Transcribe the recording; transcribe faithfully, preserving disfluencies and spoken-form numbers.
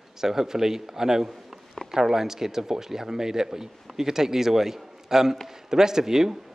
So hopefully, I know Caroline's kids unfortunately haven't made it, but you, you could take these away. Um, the rest of you,